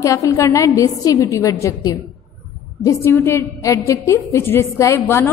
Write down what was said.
क्या फिल करना है? Distributive adjective. Distributive adjective which describe one.